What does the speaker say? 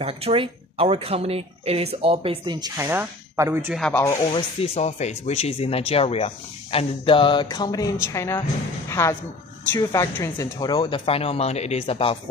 Factory, our company, it is all based in China, but we do have our overseas office, which is in Nigeria. And the company in China has two factories in total. The final amount, it is about